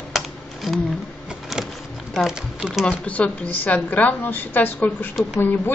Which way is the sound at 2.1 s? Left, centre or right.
Centre.